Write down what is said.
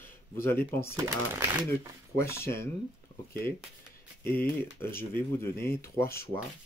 Vous allez penser à une question, ok? Et je vais vous donner trois choix.